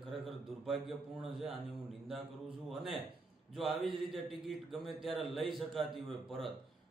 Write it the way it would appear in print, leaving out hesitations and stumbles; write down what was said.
ખરેખર દુર્ભાગ્યપૂર્ણ છે, આની હું નિંદા કરું છું. અને જો આવી જ રીતે ટિકિટ ગમે ત્યારે લઈ શકાતી હોય પરત.